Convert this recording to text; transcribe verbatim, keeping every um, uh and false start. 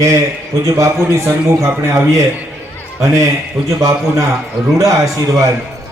કે પૂજ્ય બાપુની સન્મુખ આપણે આવીએ અને પૂજ્ય બાપુના રૂડા આશીર્વાદ.